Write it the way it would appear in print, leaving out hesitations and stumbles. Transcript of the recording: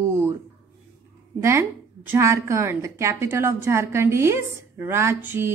Then Jharkhand. The capital of Jharkhand is Ranchi.